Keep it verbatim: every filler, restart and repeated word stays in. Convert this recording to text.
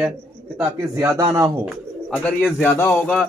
कि ताकि ज़्यादा ना हो। अगर ये ज़्यादा होगा।